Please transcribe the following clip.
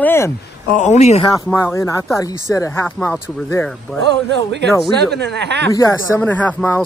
In. Oh, only a half mile in. I thought he said a half mile till we're there, but oh no, we got 7.5. We got 7.5 miles.